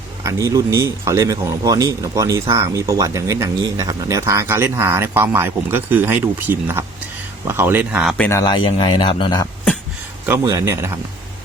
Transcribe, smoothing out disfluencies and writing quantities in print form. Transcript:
อันนี้รุ่นนี้เขาเล่นเป็นของหลวงพ่อนี้หลวงพ่อนี้สร้างมีประวัติอย่างนี้อย่างนี้นะครับ แนวทางการเล่นหาในความหมายผมก็คือให้ดูพิมพ์นะครับ ว่าเขาเล่นหาเป็นอะไรยังไงนะครับเนาะนะครับ ก็เหมือนเนี่ยนะครับ